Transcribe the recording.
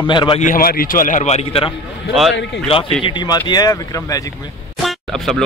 हर बार की हमारी रिचुअल है हर बारी की तरह। और ग्राफिक की टीम आती है विक्रम मैजिक में। अब सब लोग।